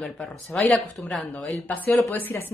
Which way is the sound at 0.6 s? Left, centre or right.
Centre.